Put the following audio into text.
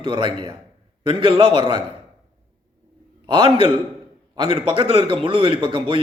வர்றாங்கய்யா. பெண்கள்லாம் வர்றாங்க. ஆண்கள் அங்கிட்டு பக்கத்தில் இருக்க முள்ளுவேலி பக்கம் போய்